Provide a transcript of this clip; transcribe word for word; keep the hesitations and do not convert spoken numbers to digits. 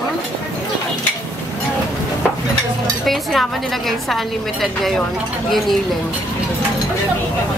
Ito yung sinama nila guys sa unlimited ngayon. Giniling.